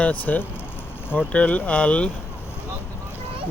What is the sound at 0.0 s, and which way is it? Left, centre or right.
Speech, left.